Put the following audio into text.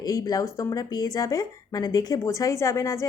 এই ব্লাউজ তোমরা পেয়ে যাবে, মানে দেখে বোঝাই যাবে না যে।